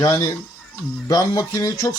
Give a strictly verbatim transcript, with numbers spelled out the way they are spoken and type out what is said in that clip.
Yani ben makineyi çok